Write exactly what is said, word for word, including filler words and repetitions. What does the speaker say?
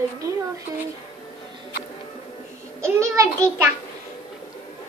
وڈی روشنی۔ اینی وڈی چا۔